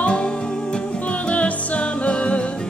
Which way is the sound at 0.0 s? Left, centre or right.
Left.